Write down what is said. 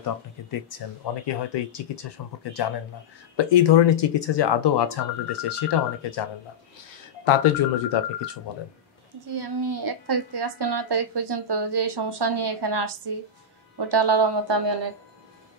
আপনাকে দেখছেন, অনেকে হয়তো এই চিকিৎসা সম্পর্কে জানেন না, বা এই ধরনের চিকিৎসা যে আদৌ আছে আমাদের দেশে সেটা অনেকে জানেন না, তাদের জন্য যদি আপনি কিছু বলেন। জি, আমি 1 তারিখ থেকে আজকে 9 তারিখ পর্যন্ত যে সমস্যা নিয়ে এখানে আসছি, ওটা আল্লাহর রহমতে আমি অনেক